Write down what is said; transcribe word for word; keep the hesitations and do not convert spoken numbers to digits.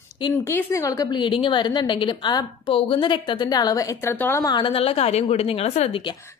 In case നിങ്ങൾക്ക് bleeding വരുന്നുണ്ടെങ്കിലും ആ പോകുന്ന രക്തത്തിൻ്റെ അളവ് എത്രത്തോളമാണെന്നുള്ള കാര്യം കൂടി നിങ്ങൾ ശ്രദ്ധിക്കുക.